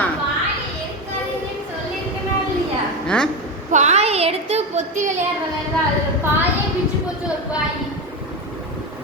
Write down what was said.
பாயை எடுக்காதீங்கன்னு சொல்லியிருக்கேனா இல்லையா? ஆ? பாயை எடுத்து பொத்தி விளையாடுற மாதிரி தான். அதுல பாயே பிச்சு போச்சு ஒரு பாய்.